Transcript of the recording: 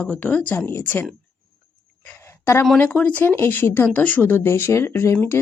স্বাগত জানিয়েছেন। তারা মনে করছেন, এই সিদ্ধান্ত শুধু দেশের রেমিটেন্স।